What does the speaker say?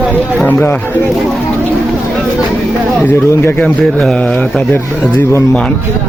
আমরা এই যে রোহিঙ্গা ক্যাম্পের তাদের জীবন মান।